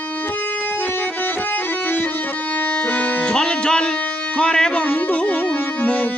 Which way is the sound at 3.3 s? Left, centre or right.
Left.